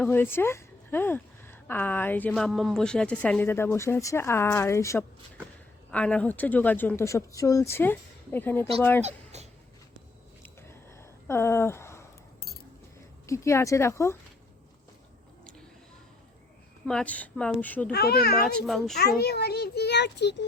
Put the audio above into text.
হয়েছে। হ্যাঁ, আর এই যে মাম্মাম বসে আছে, স্যান্ডি দাদা বসে আছে, আর এইসব আনা হচ্ছে, জোগাড় যন্ত্র সব চলছে। এখানে তোমার কি কি আছে দেখো, মাছ মাংস, দুপুরে মাছ মাংস। আমি বলেছিলাম।